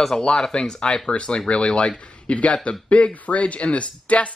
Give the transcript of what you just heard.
Does a lot of things I personally really like. You've got the big fridge and this desk.